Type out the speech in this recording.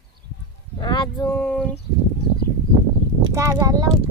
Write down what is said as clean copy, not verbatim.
अजून काय झालं?